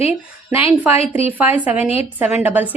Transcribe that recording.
953578766.